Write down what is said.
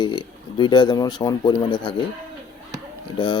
দুইটা যেমন সমান পরিমাণে থাকে, এটা।